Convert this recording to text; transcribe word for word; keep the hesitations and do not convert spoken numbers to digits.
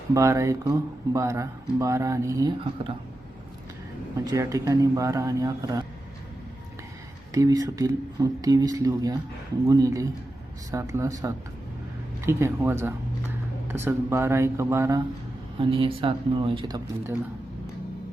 बारा एक बारा, बारा आणि हे अकरा, म्हणजे या ठिकाणी बारा आणि अकरा तेवीस होतील. मग तेवीस लिहू घ्या, गुणिले सातला सात, ठीक आहे, वजा. तसंच बारा एक बारा आणि हे सात मिळवायचे आपल्याला त्याला.